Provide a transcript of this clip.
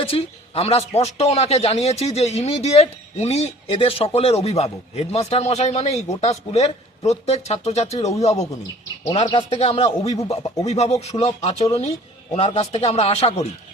আমরা স্পষ্ট ওনাকে জানিয়েছি যে ইমিডিয়েট উনি এদের সকলের অভিভাবক। হেডমাস্টার মশাই মানে এই গোটা স্কুলের প্রত্যেক ছাত্রছাত্রীর অভিভাবক উনি। ওনার কাছ থেকে আমরা অভিভাবক সুলভ আচরণই ওনার কাছ থেকে আমরা আশা করি।